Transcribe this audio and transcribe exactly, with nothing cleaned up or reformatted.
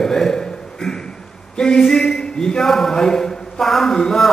係咪？嘅意思，而家唔係耽延啦。